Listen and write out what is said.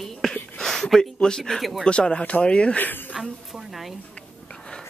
Wait, Lashonda, how tall are you? I'm 4'9".